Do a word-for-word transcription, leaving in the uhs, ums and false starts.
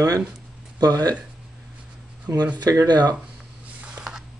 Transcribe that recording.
Doing, but I'm gonna figure it out.